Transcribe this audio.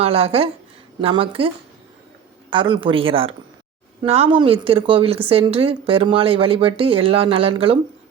பெருமாளாக நமக்கு அருள் புரிகிறார். நாமும் இத்திருக்கோவிலுக்கு சென்று பெருமாளை வழிபட்டு எல்லா நலன்களும்.